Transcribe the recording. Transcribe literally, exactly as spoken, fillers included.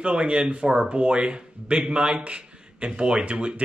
Filling in for our boy, Big Mike. And boy, do we, did